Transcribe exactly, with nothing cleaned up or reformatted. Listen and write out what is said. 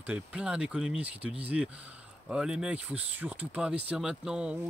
Tu avais plein d'économistes qui te disaient: oh, les mecs, il faut surtout pas investir maintenant.